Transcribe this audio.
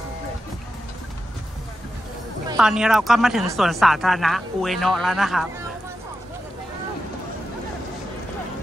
ตอนนี้เราก็มาถึงสวนสาธารณะอุเอโนะแล้วนะครับ